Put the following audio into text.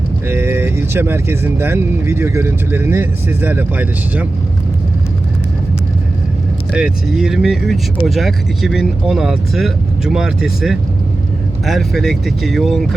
İlçe merkezinden video görüntülerini sizlerle paylaşacağım. Evet, 23 Ocak 2016 Cumartesi Erfelek'teki yoğun